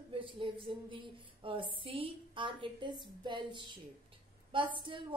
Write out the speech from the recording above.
Which lives in the sea, and it is bell shaped. But still